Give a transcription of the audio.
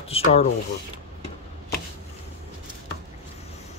To start over.